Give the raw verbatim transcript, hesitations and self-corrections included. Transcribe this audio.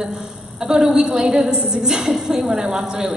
About a week later, this is exactly what I walked away with.